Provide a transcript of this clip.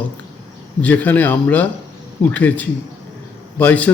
যেখানে আমরা উঠেছি। বাইসন।